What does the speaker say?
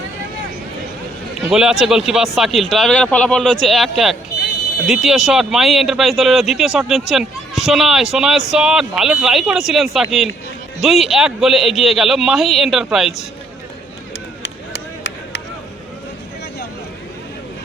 গোলে আছে গোলকিপার সাকিল। ট্রাইব্রেকারের ফলাফল রয়েছে 1-1। দ্বিতীয় শট মাহি এন্টারপ্রাইজ দলের দ্বিতীয় শট নিচ্ছেন সোনাই। সোনাইয়ের শট ভালো ট্রাই করেছিলেন সাকিল। 2-1 গোলে এগিয়ে গেল মাহি এন্টারপ্রাইজ।